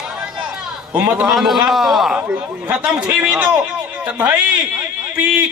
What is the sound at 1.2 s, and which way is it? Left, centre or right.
Speech, centre.